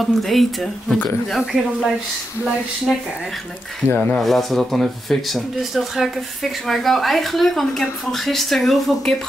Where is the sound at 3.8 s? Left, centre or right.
Right.